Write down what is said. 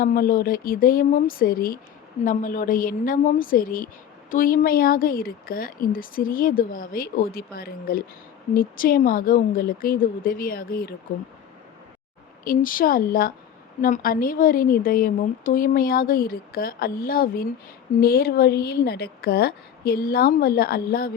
நம்மளோட இதயமும் சரி, நம்மளோட எண்ணமும் சரி தூய்மையாக இருக்க இந்த சிறிய துவாவை ஓதி பாருங்கள். நிச்சயமாக உங்களுக்கு இது உதவியாக இருக்கும். இன்ஷா அல்லாஹ் நம் அனைவரின் இதயமும் தூய்மையாக இருக்க, அல்லாஹ்வின் நேர்வழியில் நடக்க எல்லாம் வல்ல அல்லாஹ்விடம்.